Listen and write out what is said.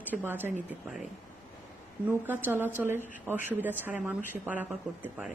বাজার নিতে পারে। নৌকা চলাচলের অসুবিধা ছাড়া মানুষে পারাপার করতে পারে।